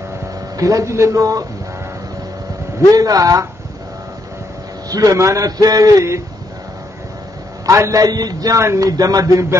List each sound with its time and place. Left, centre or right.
0.6 s speech: right
2.9 s a man's voice: right
4.8 s a man's voice: right
7.6 s a man's voice: right
8.5 s speech: right